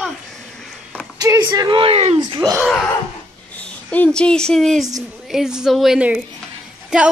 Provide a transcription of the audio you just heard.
Jason wins! And Jason is the winner. That